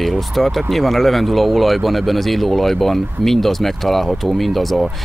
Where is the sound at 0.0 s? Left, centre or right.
Centre.